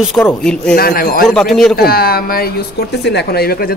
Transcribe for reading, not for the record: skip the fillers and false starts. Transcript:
Use করো? না না, করবা তুমি এরকম? আমার ইউজ করতেছি না এখন। এই।